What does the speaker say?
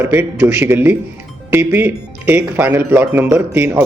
Peth, Joshi Galli, TP 1 final plot number 3.